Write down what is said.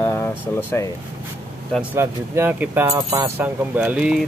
Selesai. Dan selanjutnya kita pasang kembali.